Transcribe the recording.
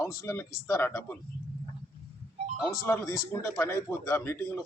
కౌన్సిలర్లకు ఇస్తారా డబ్బులు? కౌన్సిలర్లు తీసుకుంటే పని అయిపోద్దా? మీటింగ్లో.